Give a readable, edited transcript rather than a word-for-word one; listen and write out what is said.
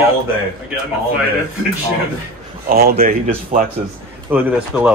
All day. I got in a fight at the gym. All day. He just flexes. Look at this below.